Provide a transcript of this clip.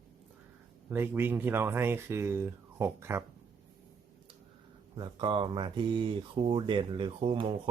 เลขวิ่งที่เราให้คือ 6 ครับ แล้วก็มาที่คู่เด่นหรือคู่มงคล